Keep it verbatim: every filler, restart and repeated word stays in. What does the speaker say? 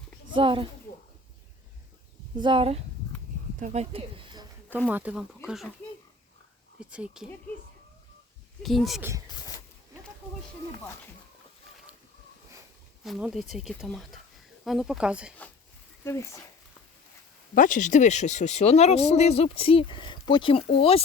Зараз. Зараз. Давайте томати вам покажу. Дивіться, які кінські. Я такого ще не бачила. Воно, дивіться, які томати. А ну показуй. Дивись. Бачиш, дивись, щось ось наросли зубці, потім ось.